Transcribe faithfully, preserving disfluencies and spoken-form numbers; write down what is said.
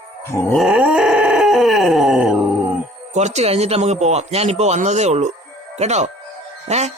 കുറച്ച് കഴിഞ്ഞിട്ട് നമുക്ക് പോവാം. ഞാനിപ്പോ വന്നതേ ഉള്ളൂ കേട്ടോ. ഏ.